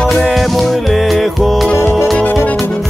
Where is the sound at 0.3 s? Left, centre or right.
Centre.